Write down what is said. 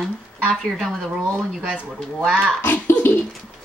After you're done with the roll, and you guys would wow.